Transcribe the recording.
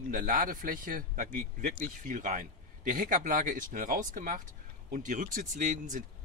Ladefläche, da geht wirklich viel rein. Die Heckablage ist schnell rausgemacht und die Rücksitzläden sind